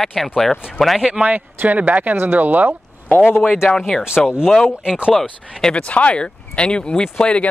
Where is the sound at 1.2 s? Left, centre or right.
Right.